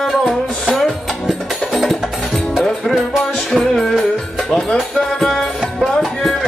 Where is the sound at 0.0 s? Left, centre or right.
Centre.